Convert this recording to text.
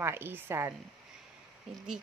Maisan. Hindi.